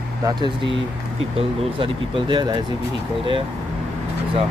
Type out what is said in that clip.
That is the people, those are the people there. That is the vehicle there. There's a